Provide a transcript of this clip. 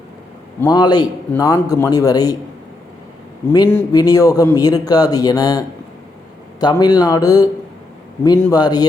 மாலை 4 மணி வரை மின் விநியோகம் இருக்காது என தமிழ்நாடு மின் வாரிய.